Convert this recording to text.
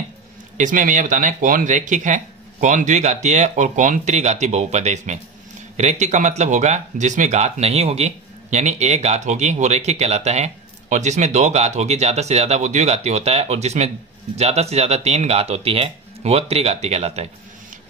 इसमें हमें यह बताना है कौन रैखिक है, कौन द्विघाती है और कौन त्रिघाती बहुपद है। इसमें रैखिक का मतलब होगा जिसमें घात नहीं होगी, यानी एक घात होगी वो रैखिक कहलाता है, और जिसमें दो घात होगी ज़्यादा से ज़्यादा वो द्विघाती होता है, और जिसमें ज़्यादा से ज़्यादा तीन घात होती है वो त्रिघाती कहलाता है।